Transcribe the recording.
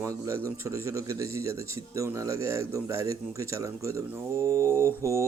আমাগুলো একদম ছোটো ছোটো কেটেছি যাতে ছিটতেও না লাগে, একদম ডাইরেক্ট মুখে চালান করে দেবেন। ও হো।